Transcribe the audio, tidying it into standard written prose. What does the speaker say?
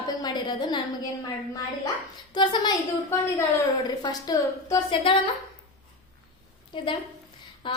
Shopping ಮಾಡಿರೋದು, ನಮಗೇನು ಮಾಡಿಲ್ಲ. ತೋರ್ಸಮ್ಮ, ಇದು ಉಟ್ಕೊಂಡಿದ್ದಾಳೆ ನೋಡ್ರಿ. ಫಸ್ಟು ತೋರ್ಸಿ, ಎದ್ದಾಳಮ್ಮ, ಎದ್ದಾಳ.